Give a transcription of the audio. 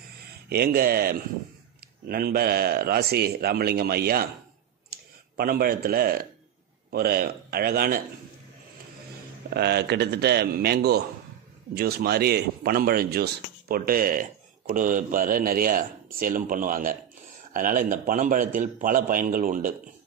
எங்கள் நண்பர் ராசி ராமலிங்கம் ஐயா பனம்பழத்தில் ஒரு அழகான கிட்டத்தட்ட மேங்கோ ஜூஸ் மாதிரி பனம்பழம் ஜூஸ் போட்டு கொடுப்பார். நிறையா சேலும் பண்ணுவாங்க. அதனால் இந்த பனம்பழத்தில் பல பயன்கள் உண்டு.